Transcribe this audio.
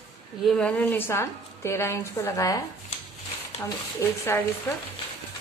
ये मैंने निशान 13 इंच पर लगाया है। हम एक साइड इस पर।